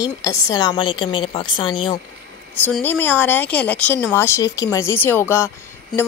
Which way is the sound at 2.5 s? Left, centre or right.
Centre.